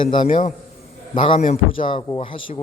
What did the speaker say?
된다며 나가면 보자고 하시고.